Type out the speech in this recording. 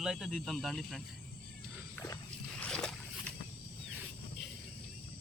అయితే తీద్దాం దండి ఫ్రెండ్స్.